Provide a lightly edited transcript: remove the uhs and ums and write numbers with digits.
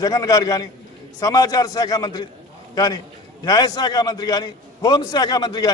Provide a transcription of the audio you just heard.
జగన్ గారు కానీ, సమాచార శాఖ మంత్రి కానీ, న్యాయశాఖ మంత్రి కానీ, హోంశాఖ మంత్రి కానీ.